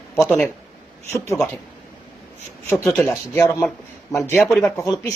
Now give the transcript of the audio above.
পতনের সূত্র গঠে, সূত্র চলে আসে। জিয়াউর রহমান মানে জিয়া পরিবার কখনো পিছিয়ে।